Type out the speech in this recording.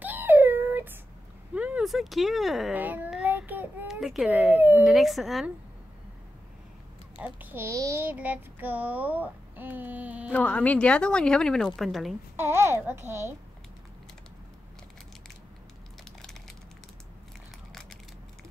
Cute. So cute. And look at this. Look at it. The next one. Okay, let's go. No, I mean the other one you haven't even opened, darling. Oh, okay.